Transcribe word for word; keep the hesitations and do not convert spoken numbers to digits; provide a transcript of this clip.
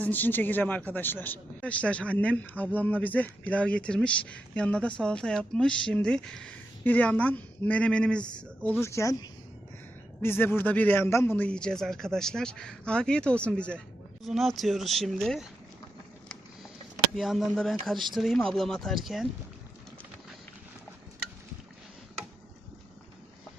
Sizin için çekeceğim arkadaşlar. Arkadaşlar annem ablamla bize pilav getirmiş. Yanına da salata yapmış. Şimdi bir yandan menemenimiz olurken biz de burada bir yandan bunu yiyeceğiz arkadaşlar. Afiyet olsun bize. Tuzunu atıyoruz şimdi. Bir yandan da ben karıştırayım ablam atarken.